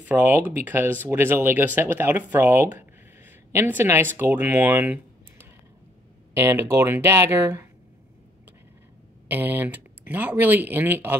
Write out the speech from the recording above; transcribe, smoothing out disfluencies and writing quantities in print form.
Frog, because what is a Lego set without a frog? And it's a nice golden one. And a golden dagger. And not really any other.